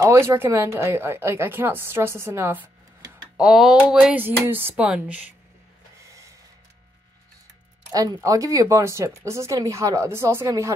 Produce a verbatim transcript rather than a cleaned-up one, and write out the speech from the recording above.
Always recommend, I, I, like, I cannot stress this enough, always use sponge. And I'll give you a bonus tip. This is gonna be how to, this is also gonna be how